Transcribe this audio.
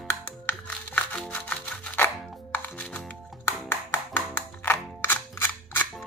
(no speech)